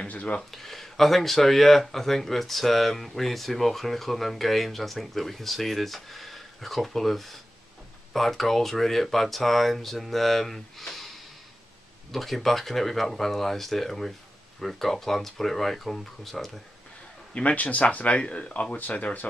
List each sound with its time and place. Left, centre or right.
0.0 s speech: left
0.5 s speech: centre
12.1 s speech: centre
17.3 s speech: left